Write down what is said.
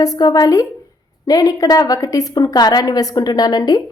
వేసుకోవాలి. నేను ఇక్కడ 1 టీ స్పూన్ కారాన్ని వేసుకుంటున్నానండి.